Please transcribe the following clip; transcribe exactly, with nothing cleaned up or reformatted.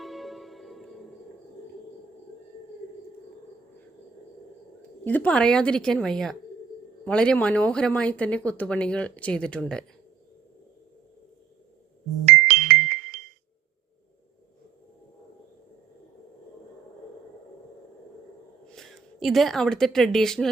ഇത് പറയാതിരിക്കാൻ വയ്യ, വളരെ മനോഹരമായി തന്നെ കൊത്തുപണികൾ ചെയ്തിട്ടുണ്ട്. ഇത് അവിടുത്തെ ട്രഡീഷണൽ.